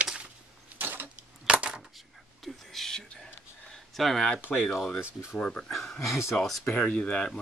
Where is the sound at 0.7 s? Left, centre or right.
Right.